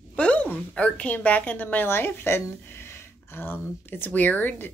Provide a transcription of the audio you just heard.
Boom! Art came back into my life, and it's weird.